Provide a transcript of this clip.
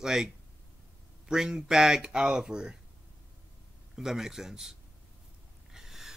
Like, bring back Oliver. If that makes sense.